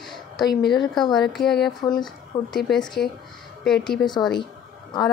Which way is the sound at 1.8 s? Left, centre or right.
Centre.